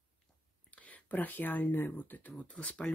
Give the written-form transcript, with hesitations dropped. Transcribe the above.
Брахиальная вот это вот.